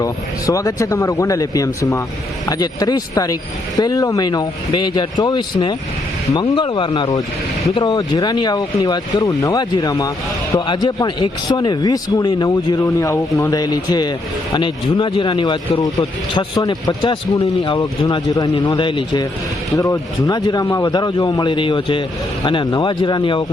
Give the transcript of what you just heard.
સ્વાગત છે તમારું ગોંડલ એપીએમસીમાં. આજે 30 તારીખ, પહેલો મહિનો 2024ને મંગળવારના રોજ મિત્રો, જીરાની આવકની વાત કરું નવા જીરામાં તો આજે પણ 120 ગુણી નવું જીરુની આવક નોંધાયેલી છે અને જૂના જીરાની વાત કરું તો 650 ગુણીની આવક જૂના જીરાની નોંધાયેલી છે. મિત્રો, જૂના જીરામાં વધારો જોવા મળી રહ્યો છે અને નવા જીરાની આવક.